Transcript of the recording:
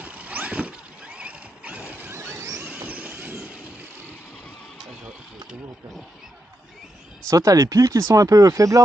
Soit t'as les piles qui sont un peu faiblardes.